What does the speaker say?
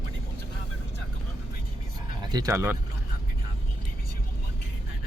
หาที่จอดรถ